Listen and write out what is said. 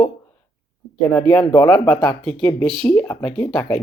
Canadian dollar বা তার থেকে বেশি আপনাকে টাকা।